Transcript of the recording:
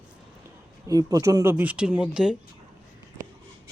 এই প্রচণ্ড বৃষ্টির মধ্যে।